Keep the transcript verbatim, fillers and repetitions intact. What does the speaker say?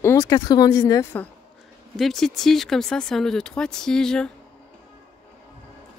onze quatre-vingt-dix-neuf. Des petites tiges comme ça, c'est un lot de trois tiges.